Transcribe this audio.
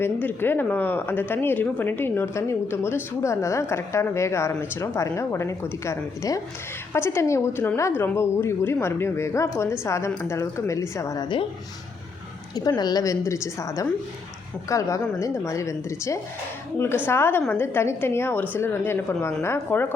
வெந்திருக்கு. நம்ம அந்த தண்ணியை ரிமூவ் பண்ணிவிட்டு இன்னொரு தண்ணி ஊற்றும் போது சூடாக இருந்தால் தான் கரெக்டான வேக ஆரம்பிச்சிடும். பாருங்கள், உடனே கொதிக்க ஆரம்பிக்குது. பச்சை தண்ணியை ஊற்றினோம்னா அது ரொம்ப ஊறி ஊறி மறுபடியும் வேகும். அப்போ வந்து சாதம் அந்த அளவுக்கு மெல்லிசாக வராது. இப்போ நல்லா வெந்துருச்சு சாதம். முக்கால் பாகம் வந்து இந்த மாதிரி வெந்துருச்சு. உங்களுக்கு சாதம் வந்து தனித்தனியாக ஒரு சிலர் வந்து என்ன பண்ணுவாங்கன்னா குழ.